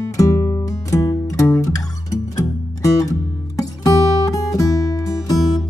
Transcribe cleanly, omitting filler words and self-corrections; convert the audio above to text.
(no speech)